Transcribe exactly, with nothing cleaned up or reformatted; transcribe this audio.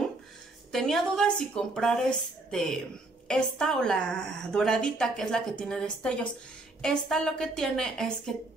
Tenía dudas si comprar este, esta o la doradita, que es la que tiene destellos. Esta lo que tiene es que